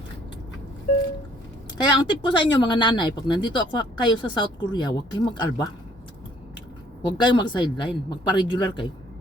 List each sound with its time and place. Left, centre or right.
2.0 s speech: centre
7.0 s speech: centre